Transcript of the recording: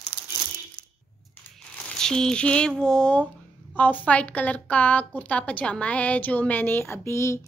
जी, ये वो of white colour का कुर्ता पजामा है जो मैंने अभी।